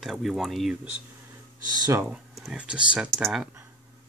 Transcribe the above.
that we want to use. So I have to set that.